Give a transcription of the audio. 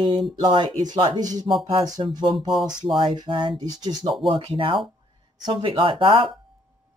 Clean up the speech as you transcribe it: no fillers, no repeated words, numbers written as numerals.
Like, it's like, this is my person from past life and it's just not working out. Something like that.